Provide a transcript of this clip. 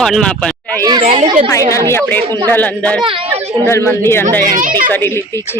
ફોનમાં પણ. ફાઇનલી આપણે કુંડલ મંદિર અંદર એન્ટ્રી કરી લીધી છે.